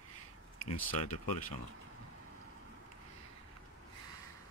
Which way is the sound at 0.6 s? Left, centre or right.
Left.